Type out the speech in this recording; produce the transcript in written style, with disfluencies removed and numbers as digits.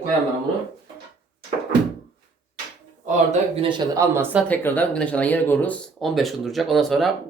Koyayım ben bunu. Orada güneş alır. Almazsa tekrardan güneş alan yere koyarız. 15 gün duracak. Ondan sonra.